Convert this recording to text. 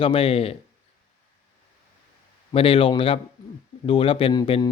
ก็ไม่ได้ลงนะครับ ดูแล้วเป็น